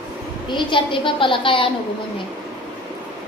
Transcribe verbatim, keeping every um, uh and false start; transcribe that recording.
ती विचारते पप्पाला काय आणू गं मम्मी.